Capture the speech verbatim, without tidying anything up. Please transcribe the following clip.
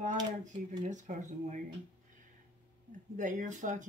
Fire keeping this person waiting. That you're fucking.